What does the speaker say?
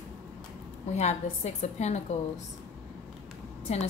We have the Six of Pentacles, Ten of